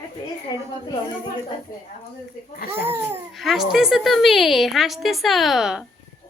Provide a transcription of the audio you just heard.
হাসতেছো তুমি, হাসতেছো।